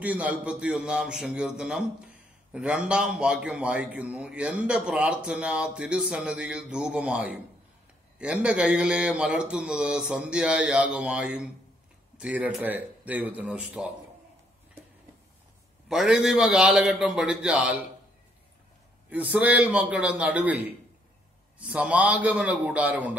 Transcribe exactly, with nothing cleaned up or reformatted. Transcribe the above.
നാൽപ്പത്തി ഒന്നാം സങ്കീർത്തനം രണ്ടാം വാക്യം വായിക്കുന്നു. എന്റെ പ്രാർത്ഥന തിരുസന്നിധിയിൽ ധൂപമായും എന്റെ കൈകളെ മലർത്തുന്നത് സന്ധ്യായാഗമായും തീരട്ടെ. ദൈവത്തിന് സ്തോത്രം. പഴയ നിയമ കാലഘട്ടം പഠിച്ചാൽ ഇസ്രയേൽ മക്കളുടെ നടുവിൽ സമാഗമന കൂടാരമുണ്ട്.